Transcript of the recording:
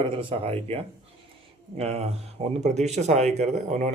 തരത്തിൽ സഹായിക്കുക. ഒന്നും പ്രതീക്ഷിച്ച് സഹായിക്കരുത്. അവനവൻ.